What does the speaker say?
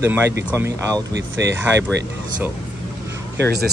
They might be coming out with a hybrid. So here is the